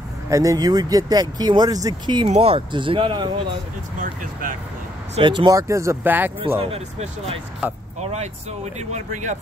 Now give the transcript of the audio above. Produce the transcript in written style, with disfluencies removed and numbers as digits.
And then you would get that key. What is the key marked? Is it? No, hold on. It's marked as backflow. So it's marked as a backflow. About a specialized key. All right, so we did want to bring up.